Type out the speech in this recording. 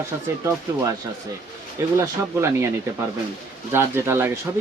আছে, top wash আছে, এগুলা সবগুলা নিয়ে নিতে পারবেন, যার যেটা লাগে সবই।